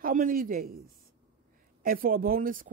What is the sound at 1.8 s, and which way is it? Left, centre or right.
Speech, right.